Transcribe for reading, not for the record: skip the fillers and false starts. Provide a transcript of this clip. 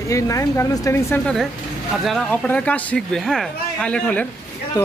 এই Naim garments training সেন্টারে আর যারা অপারেটরের কাজ শিখবে, হ্যাঁ, আইলেট হলের, তো।